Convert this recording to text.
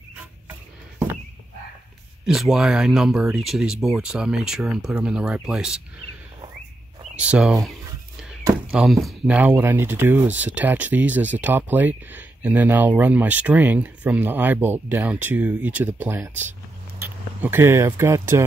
Is why I numbered each of these boards, so I made sure and put them in the right place. So now what I need to do is attach these as the top plate, and then I'll run my string from the eyebolt down to each of the plants. Okay, I've got